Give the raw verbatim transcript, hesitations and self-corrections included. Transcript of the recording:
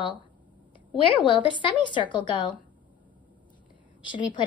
Where will the semicircle go? Should we put